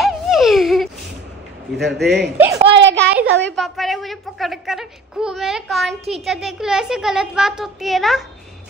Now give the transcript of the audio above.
इधर दे। और गाइस अभी पापा ने मुझे पकड़कर खूब मेरे कान खींचा, देख लो ऐसे गलत बात होती है ना।